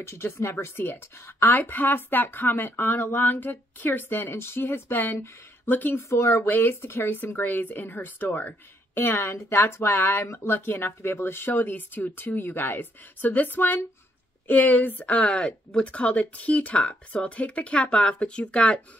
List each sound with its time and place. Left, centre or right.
0.0 s speech: left
5.9 s speech: left
6.4 s speech: left; by 18.8 s centre